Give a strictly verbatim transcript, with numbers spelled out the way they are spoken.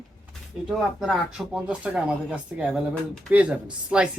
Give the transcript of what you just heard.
এটাও আপনারা আটশো পঞ্চাশ টাকা আমাদের কাছ থেকে অ্যাভেলেবেল পেয়ে যাবেন স্লাইস।